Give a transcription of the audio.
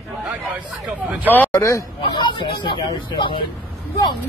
That guy's got for the job. I haven't done nothing fucking wrong.